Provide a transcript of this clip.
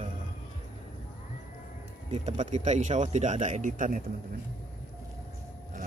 Di tempat kita insya Allah tidak ada editan ya teman-teman.